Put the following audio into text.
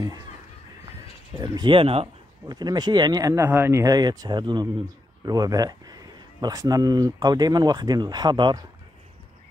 مزيانه، ولكن ماشي يعني انها نهاية هذا الوباء، بل خصنا نبقاو دائما واخدين الحذر.